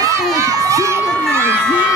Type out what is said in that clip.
Стоит всемирная.